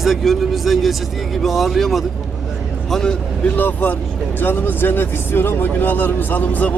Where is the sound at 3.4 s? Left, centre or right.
Left.